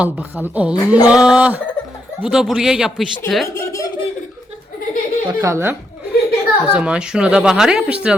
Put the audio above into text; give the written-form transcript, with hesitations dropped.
Al bakalım. Allah! Bu da buraya yapıştı. Bakalım. O zaman şunu da Bahar'a yapıştıralım.